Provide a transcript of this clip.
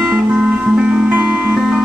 (no speech)